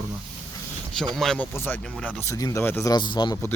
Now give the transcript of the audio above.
Що ми маємо по задньому ряду сидінь? Давайте зразу з вами подивимося.